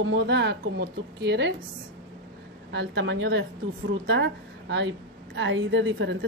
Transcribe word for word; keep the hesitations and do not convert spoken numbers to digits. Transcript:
Acomoda como tú quieres, al tamaño de tu fruta. Hay, hay de diferentes.